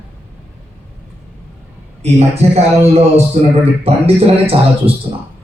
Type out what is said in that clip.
ఈ మధ్యకాలంలో వస్తున్నటువంటి పండితులని చాలా చూస్తున్నాం.